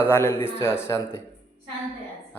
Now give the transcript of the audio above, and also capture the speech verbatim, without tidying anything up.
झालेला दिसतोय आज, शांत आहे. शांत आहे आज.